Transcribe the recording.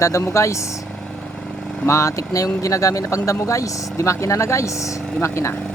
Dadamo guys. Matik na yung ginagamit na pangdamo guys. Di makina na guys. Di makina.